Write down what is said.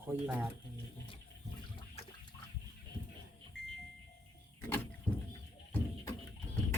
8.